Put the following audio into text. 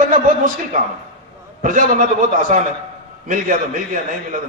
बनना बहुत मुश्किल काम है, प्रजा बनना तो बहुत आसान है, मिल गया तो मिल गया, नहीं मिला तो।